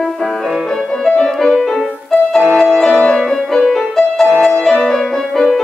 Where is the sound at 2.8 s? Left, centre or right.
Centre.